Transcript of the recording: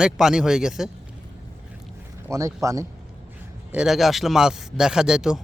অনেক পানি হয়ে গেছে, অনেক পানি। এর আগে আসলে মাছ দেখা যেত।